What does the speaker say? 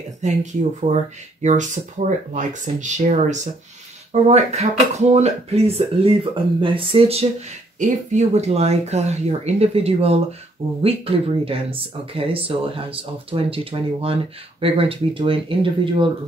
Thank you for your support, likes and shares. All right, Capricorn, please leave a message if you would like your individual weekly readings. Okay, so as of 2021, we're going to be doing individual